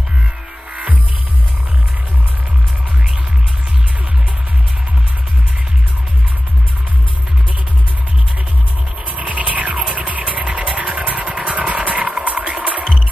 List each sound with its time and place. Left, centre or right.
9.2 s music: right